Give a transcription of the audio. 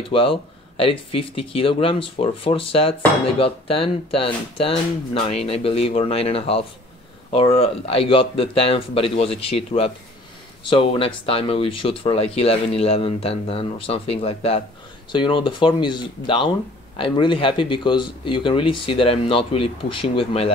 Well. I did 50 kilograms for 4 sets and I got 10, 10, 10, 9, I believe, or 9.5. Or I got the 10th, but it was a cheat rep. So next time I will shoot for like 11, 11, 10, 10 or something like that. So you know, the form is down. I'm really happy because you can really see that I'm not really pushing with my